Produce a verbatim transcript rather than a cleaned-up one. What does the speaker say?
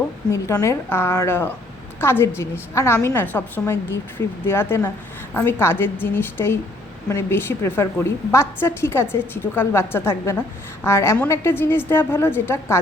মিল্টনের, আর কাজের জিনিস। আর আমি না সবসময় গিফট ফিফট দেওয়াতে না আমি কাজের জিনিসটাই মানে বেশি প্রেফার করি। বাচ্চা ঠিক আছে, চিরকাল বাচ্চা থাকবে না, আর এমন একটা জিনিস দেওয়া ভালো যেটা কাজ।